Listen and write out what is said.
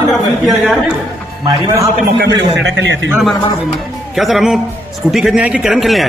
ମାରିବାର ମତେ ମୌକା ମିଳିବ, ସେଟା ଖାଲି ଆସିବ। क्या सर, हम स्कूटी खरीदने आए कि कैरम खेलने आए?